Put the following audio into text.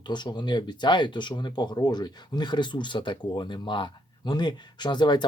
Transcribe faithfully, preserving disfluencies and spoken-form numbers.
То, що вони обіцяють, то, що вони погрожують. У них ресурсу такого нема. Вони, що називається,